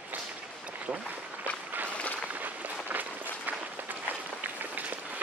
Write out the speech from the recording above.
Attends.